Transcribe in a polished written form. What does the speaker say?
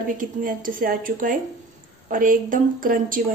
अभी कितने अच्छे से आ चुका है और एकदम क्रंची।